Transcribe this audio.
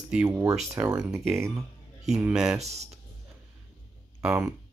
The worst tower in the game. He missed.